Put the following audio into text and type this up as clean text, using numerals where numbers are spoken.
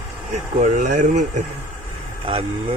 കൊള്ളായിരുന്നു അന്ന്.